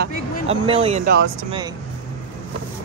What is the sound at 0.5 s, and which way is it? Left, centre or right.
Speech, right.